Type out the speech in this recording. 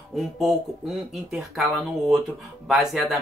Um pouco um intercala no outro, baseadamente.